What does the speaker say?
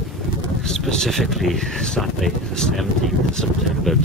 Specifically Saturday the 17th of September.